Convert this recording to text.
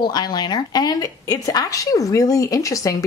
Eyeliner, and it's actually really interesting.